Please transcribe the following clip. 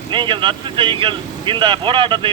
நீங்கள் ரத்து செய்யுங்கள். இந்த போராட்டத்தை.